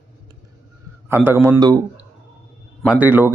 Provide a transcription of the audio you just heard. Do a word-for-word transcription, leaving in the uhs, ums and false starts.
అంతకుముందు మంత్రి లోకేష్.